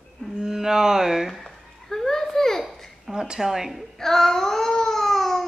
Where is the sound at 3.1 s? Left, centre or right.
Centre.